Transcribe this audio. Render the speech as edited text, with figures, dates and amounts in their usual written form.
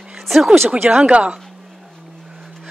Sinakubuje kugera ahangaha.